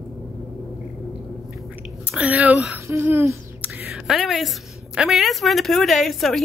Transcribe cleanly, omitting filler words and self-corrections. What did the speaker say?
I know. Anyways, I mean, it's Winnie the Pooh Day, so.